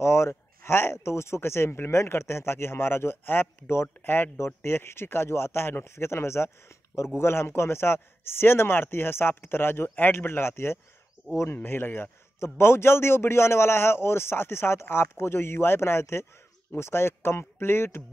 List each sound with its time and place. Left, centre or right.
0.0 s a man's voice: left